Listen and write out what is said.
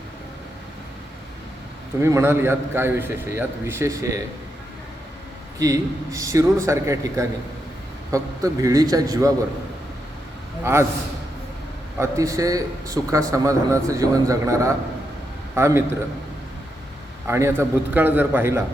तुम्ही म्हणाल यात काय विशेष आहे? यात विशेष हे आहे की शिरूरसारख्या ठिकाणी फक्त भेळीच्या जीवावर आज अतिशय सुखासमाधानाचं जीवन जगणारा हा मित्र आणि याचा भूतकाळ जर पाहिला.